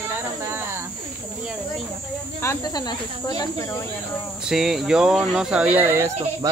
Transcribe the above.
Celebraron el Día del Niño. Antes en las escuelas, pero ya no. Sí, yo no sabía de esto.